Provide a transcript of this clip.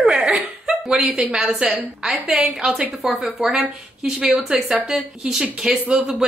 Everywhere. What do you think, Madison? I think I'll take the forfeit for him. He should be able to accept it. He should kiss the